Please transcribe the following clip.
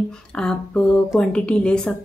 आप क्वांटिटी ले सकते।